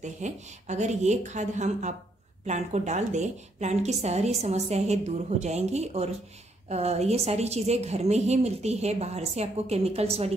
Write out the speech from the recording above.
हैं। अगर ये खाद हम आप प्लांट को डाल दें, प्लांट की सारी समस्याएं दूर हो जाएंगी। और ये सारी चीज़ें घर में ही मिलती है, बाहर से आपको केमिकल्स वाली।